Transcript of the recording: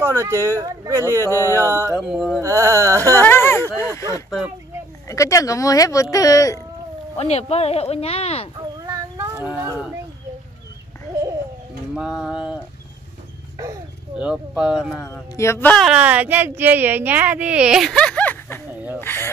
Con là chị biết liền thì có chẳng có mua hết bộ tư. Ôn nhiều bao là ôn nhá. Mà giờ ba nè. Giờ ba là nhá chưa giờ nhá đi.